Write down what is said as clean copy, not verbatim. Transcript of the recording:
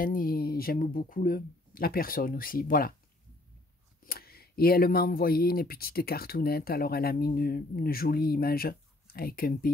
Et j'aime beaucoup la personne aussi. Voilà. Et elle m'a envoyé une petite cartoonette. Alors, elle a mis une jolie image avec un